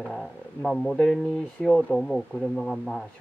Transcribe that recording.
まあ、モデルにしようと思う車がまあ。